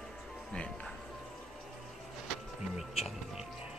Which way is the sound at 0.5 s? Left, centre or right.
Centre.